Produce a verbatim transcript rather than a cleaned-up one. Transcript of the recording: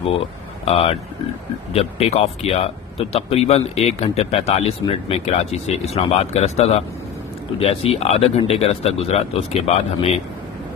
वो जब take off किया तो तकरीबन एक घंटे पैंतालीस मिनट में कराची से इस्लामाबाद का रास्ता था। तो जैसे ही आधा घंटे का रास्ता गुजरा तो उसके बाद हमें।